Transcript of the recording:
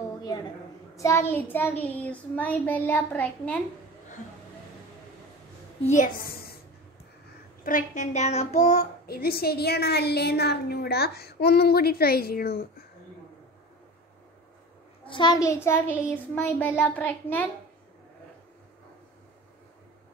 പോവുകയാണ്. Charlie Charlie, is my Bella pregnant? Yes, pregnant ആണ്. അപ്പോൾ ഇത് ശരിയാണോ അല്ലേന്ന് അറിഞ്ഞൂടാ, ഒന്നും കൂടി ട്രൈ ചെയ്യണു. Charlie Charlie, is my Bella pregnant?